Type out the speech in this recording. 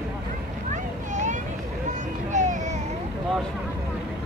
Marş.